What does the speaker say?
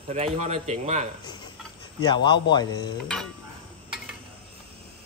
แสดงยี่ห้อนั้นเจ๋งมาก อย่าว่าวบ่อยเลย